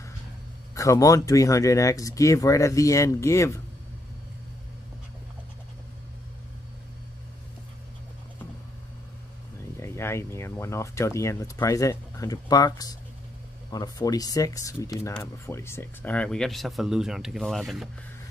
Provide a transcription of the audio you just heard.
Come on, 300X. Give right at the end. Give. Ay, ay, ay, man. One off till the end. Let's prize it. $100 on a 46. We do not have a 46. All right, we got ourselves a loser on ticket 11.